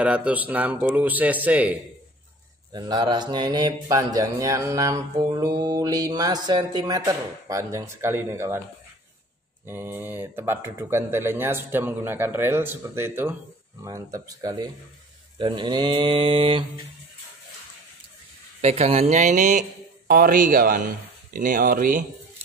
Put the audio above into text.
360 cc. Dan larasnya ini panjangnya 65 cm, panjang sekali ini kawan. Ini tempat dudukan telenya sudah menggunakan rel seperti itu, mantap sekali. Dan ini pegangannya ini ori kawan, ini ori.